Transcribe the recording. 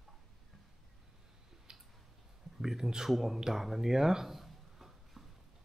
Biakin chhung awm dan a nia.